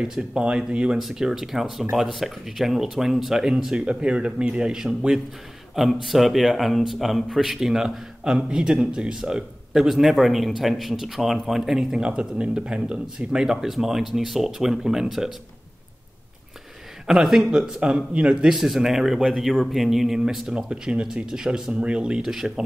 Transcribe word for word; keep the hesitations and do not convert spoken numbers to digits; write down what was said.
By the U N Security Council and by the Secretary General to enter into a period of mediation with um, Serbia and um, Pristina. Um, he didn't do so. There was never any intention to try and find anything other than independence. He'd made up his mind and he sought to implement it. And I think that um, you know, this is an area where the European Union missed an opportunity to show some real leadership on